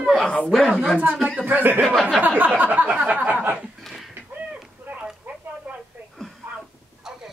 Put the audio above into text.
When? No time like the present. Lord, what song do I sing? Okay.